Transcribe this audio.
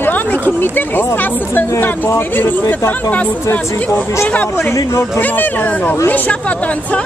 Ամենքին միտեղ էս 10 ընտանիքների 5 տան 10 ընտանիքի տեղավորել։ Էն էլ մի շաբաթ անցավ։